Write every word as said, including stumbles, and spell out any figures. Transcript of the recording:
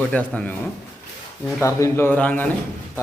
కొట్టేస్తాం మేము. తర్వాత ఇంట్లో రాగానే.